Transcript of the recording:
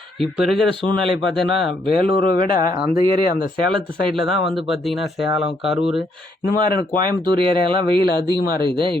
இப்போ இருக்கிற சூழ்நிலை பார்த்தீங்கன்னா வேலூரை விட அந்த ஏரியா, அந்த சேலத்து சைடில் தான் வந்து பார்த்திங்கன்னா சேலம், கரூர், இந்த மாதிரி கோயம்புத்தூர் ஏரியாலாம் வெயில் அதிகமாக இருக்குது.